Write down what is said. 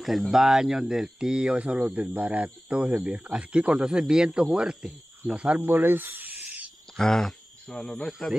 El baño del tío, eso los desbarató. Aquí cuando hace viento fuerte, los árboles. Ah. Cuando no está.